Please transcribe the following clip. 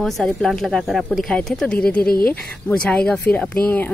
बहुत सारे प्लांट लगाकर आपको दिखाए थे। तो धीरे धीरे ये मुरझाएगा, फिर अपने